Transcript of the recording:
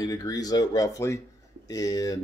Degrees out roughly in